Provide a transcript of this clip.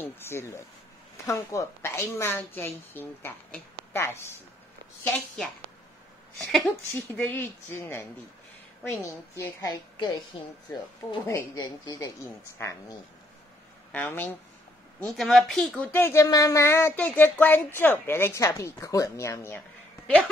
之轮，通过白猫占星大师夏夏神奇的预知能力，为您揭开各星座不为人知的隐藏秘密。好，我们你怎么屁股对着妈妈，对着观众？不要再翘屁股了，喵喵！不要。